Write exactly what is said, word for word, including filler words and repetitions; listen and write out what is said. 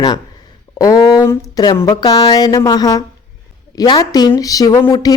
ओम त्र्यंबकाय नमः. या तीन शिवमुठी.